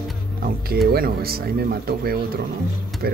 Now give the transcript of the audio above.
Aunque bueno, pues ahí me mató fue otro, ¿no? Pero